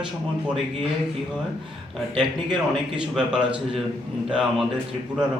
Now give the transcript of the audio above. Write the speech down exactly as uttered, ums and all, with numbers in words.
সময় পরে গিয়ে কি হয়, টেকনিকের অনেক কিছু ব্যাপার আছে যেটা আমাদের ত্রিপুরার।